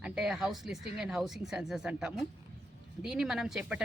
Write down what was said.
అంటే house listing and housing census అంటాము. దీన్ని మనం చేపట్టడం.